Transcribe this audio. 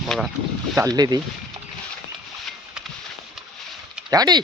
बघा चालले ते गाडी.